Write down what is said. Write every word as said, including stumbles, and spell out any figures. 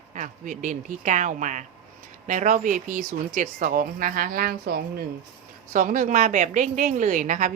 อ่ะเด่นที่ เก้า มา ในรอบ วี ไอ พี ศูนย์เจ็ดสอง นะคะ ล่าง สองหนึ่ง สองหนึ่ง มาแบบเด้งๆเลยนะคะ